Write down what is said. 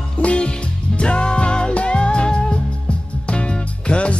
Me, darling, 'cause